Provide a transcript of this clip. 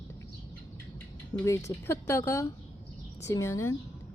이게 이제 폈다가 지면은.